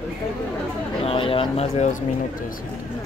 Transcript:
No, ya van más de 2 minutos.